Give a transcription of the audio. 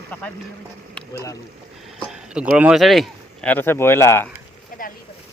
এইটো গৰম হৈছে দেই। ইয়াত আছে ব্ৰইলাৰ।